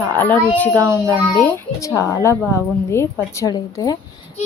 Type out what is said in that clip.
చాలా రుచిగా ఉందండి, చాలా బాగుంది పచ్చడి అయితే.